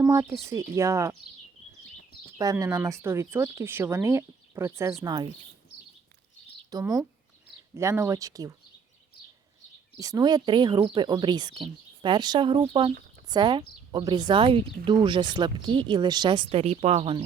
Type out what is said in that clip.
Клематиси, я впевнена на 100%, що вони про це знають. Тому для новачків існує три групи обрізки. Перша група – це обрізають дуже слабкі і лише старі пагони.